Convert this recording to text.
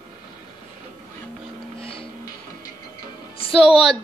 So,